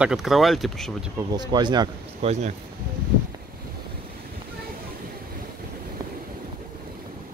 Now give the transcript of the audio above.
Так открывали, типа, чтобы типа был сквозняк. Сквозняк.